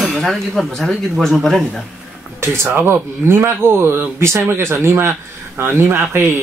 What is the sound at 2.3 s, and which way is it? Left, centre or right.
Speech, right.